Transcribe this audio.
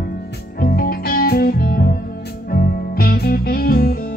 (no speech)